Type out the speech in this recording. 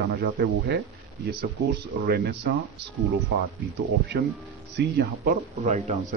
जाना जाता है वो है yes of course Renaissance school of art भी। तो ऑप्शन सी यहाँ पर राइट आंसर।